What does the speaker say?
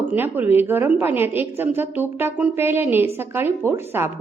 झोपण्यापूर्वी गरम पाण्यात एक चमचा तूप टाकून प्यायल्याने सकाळी पोट साफ.